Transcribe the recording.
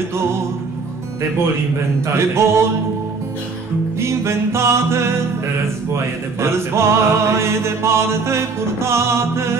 Dor, de boli inventate, de boli inventate, de războaie departe, de războaie departe purtate.